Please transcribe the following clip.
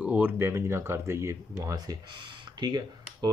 और डैमेज ना कर दे ये वहाँ से, ठीक है। और।